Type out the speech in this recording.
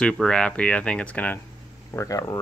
Super happy. I think it's gonna work out.